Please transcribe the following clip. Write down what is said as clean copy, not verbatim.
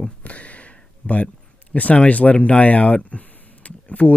But this time I just let them die out.